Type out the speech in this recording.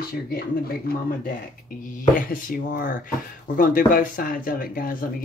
You're getting the Big Mama deck. Yes, you are. We're going to do both sides of it, guys. Let me